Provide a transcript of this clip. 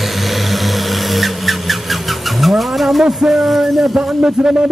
Ja, da muss er in der Bahnmitte nochmal.